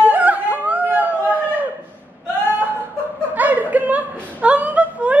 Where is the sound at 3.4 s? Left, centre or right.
Right.